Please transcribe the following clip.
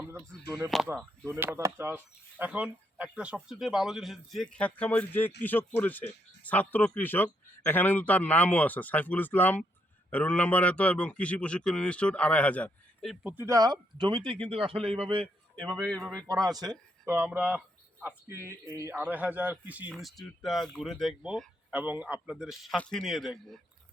আমরা দেখছি ধনে পাতার চাষ। এখন একটা সবচেয়ে ভালো জিনিস, যে ক্ষেত খামার যে কৃষক করেছে, ছাত্র কৃষক, এখানে কিন্তু তার নামও আছে, সাইফুল ইসলাম, রোল নাম্বার এত, এবং কৃষি প্রশিক্ষণ ইনস্টিটিউট 2500। এই প্রতিটা জমিতেই কিন্তু আসলে এইভাবে এভাবে এভাবে করা আছে। তো আমরা আজকে এই 2500 কৃষি ইনস্টিটিউটটা ঘুরে দেখব এবং আপনাদের সাথে নিয়ে দেখব।